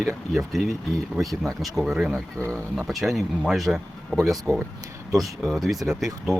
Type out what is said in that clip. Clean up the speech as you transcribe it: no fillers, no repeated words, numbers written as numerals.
Я в Києві, і вихід на книжковий ринок на Почайні майже обов'язковий. Тож дивіться для тих, хто